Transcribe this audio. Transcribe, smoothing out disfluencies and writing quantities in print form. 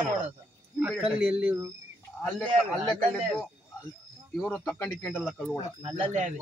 ಕಲ್ಲು ಎಲ್ಲಿ? ಅಲ್ಲೇ ಕಲ್ಲಿದ್ದು ಇವರು ತಕೊಂಡಿಕೊಂಡಲ್ಲ ಕಲ್ಲುಗಳ. ಅಲ್ಲಲ್ಲೇ.